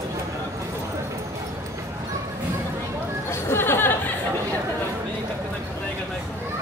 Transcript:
明確な課題がない。